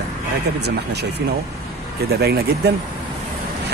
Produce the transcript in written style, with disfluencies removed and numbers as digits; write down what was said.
ركبت زي ما إحنا شايفين اهو كده، باينة جدا.